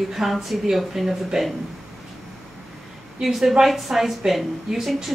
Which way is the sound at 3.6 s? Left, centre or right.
Centre.